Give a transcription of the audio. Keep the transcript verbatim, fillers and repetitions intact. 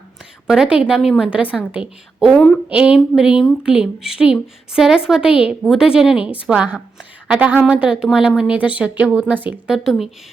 परत एकदा मी मंत्र सांगते, ओम एम रीम क्लीम श्रीम सरस्वतये बुधजनने स्वाहा. आता हा मंत्र तुम्हाला म्हणणे जर शक्य होत नसेल तर तुम्ही